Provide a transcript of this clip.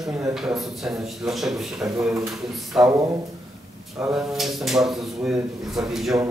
Mi nawet teraz oceniać, dlaczego się tak stało, ale no jestem bardzo zły, zawiedziony.